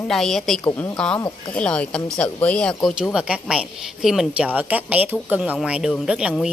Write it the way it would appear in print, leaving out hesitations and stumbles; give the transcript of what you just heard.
Đây Ti cũng có một cái lời tâm sự với cô chú và các bạn. Khi mình chở các bé thú cưng ở ngoài đường rất là nguy.